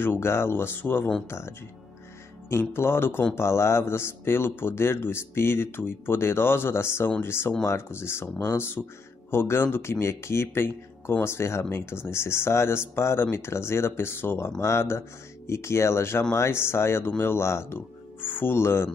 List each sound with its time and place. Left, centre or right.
0.0 s speech: left
2.7 s speech: left